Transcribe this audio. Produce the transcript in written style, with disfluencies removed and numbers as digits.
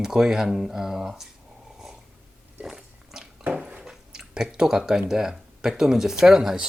거의 한 100도 가까이인데, 100도면 이제 Fahrenheit.